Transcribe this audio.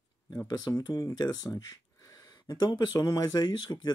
É uma peça muito interessante. Então, pessoal, no mais é isso que eu queria.